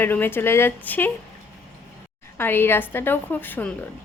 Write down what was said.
রুমে চলে যাচ্ছি। আর এই রাস্তাটাও খুব সুন্দর।